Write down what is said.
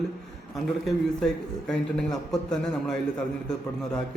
100K views ആയി കഴിഞ്ഞിട്ടുണ്ടെങ്കിൽ അപ്പം തന്നെ നമ്മൾ അതിൽ തിരഞ്ഞെടുക്കപ്പെടുന്ന ഒരാൾക്ക്.